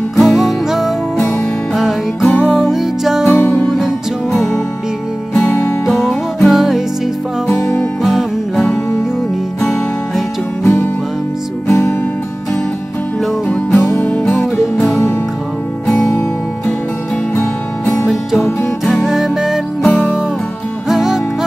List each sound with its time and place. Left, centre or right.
0.2 s music: centre
1.1 s music: centre
2.5 s music: centre
3.3 s music: left
3.6 s music: centre
5.9 s music: centre
7.4 s music: left
8.0 s music: centre
10.6 s music: left
13.5 s music: centre
15.9 s music: centre
18.0 s music: centre
19.9 s music: left
20.9 s music: centre